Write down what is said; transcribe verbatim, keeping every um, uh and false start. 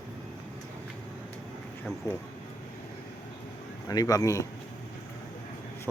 แชมพู อันนี้บะหมี่